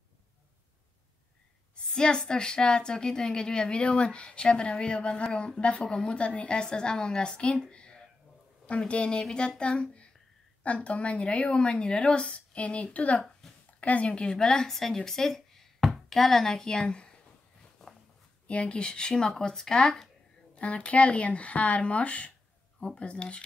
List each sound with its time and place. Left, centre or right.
1.8 s a woman's voice: left
13.4 s a sound: centre
13.7 s a woman's voice: left; by 15.0 s centre
15.0 s a sound: centre
15.8 s speech: centre; by 17.1 s left
18.5 s a woman's voice: left
20.5 s a woman's voice: left